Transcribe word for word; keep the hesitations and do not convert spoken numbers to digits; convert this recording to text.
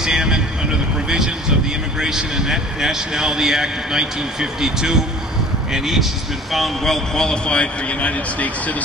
Examined under the provisions of the Immigration and Nationality Act of nineteen fifty-two, and each has been found well qualified for United States citizenship.